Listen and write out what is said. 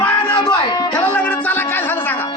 बाया नादू आहे, ह्याला लग्न चाला काय झालं सांगा.